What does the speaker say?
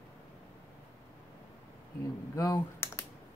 Here we go.